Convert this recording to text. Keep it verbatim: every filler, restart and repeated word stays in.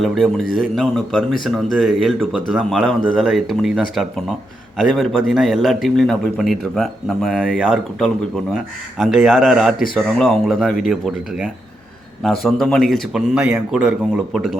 நல்லபடியாக முடிஞ்சுது. இன்னும் ஒன்று, பர்மிஷன் வந்து ஏழு டு பத்து தான். மழை வந்ததால் எட்டு மணிக்கு தான் ஸ்டார்ட் பண்ணோம். அதே மாதிரி பார்த்தீங்கன்னா எல்லா டீம்லேயும் நான் போய் பண்ணிகிட்ருப்பேன். நம்ம யார் கூப்பிட்டாலும் போய் பண்ணுவேன். அங்கே யார் யார் ஆர்டிஸ்ட் வராங்களோ அவங்கள தான் வீடியோ போட்டுட்ருக்கேன். நான் சொந்தமாக நிகழ்ச்சி பண்ணணுன்னா என் கூட இருக்கவங்கள போட்டுக்கலாம்.